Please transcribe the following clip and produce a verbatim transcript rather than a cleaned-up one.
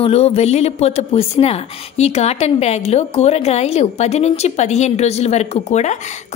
వెల్లుల్లి పూత పూసిన ఈ కాటన్ బ్యాగ్లో కూరగాయలు పది నుంచి పదిహేను రోజుల వరకు కూడా.